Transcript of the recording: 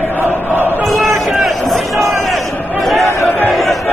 The workers united will never be.